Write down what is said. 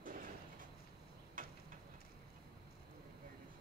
(no speech)